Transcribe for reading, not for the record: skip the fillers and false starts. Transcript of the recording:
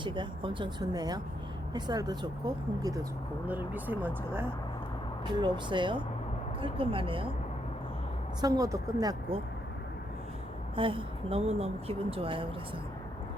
날씨가 엄청 좋네요. 햇살도 좋고 공기도 좋고 오늘은 미세먼지가 별로 없어요. 깔끔하네요. 선거도 끝났고 아휴, 너무너무 기분 좋아요. 그래서.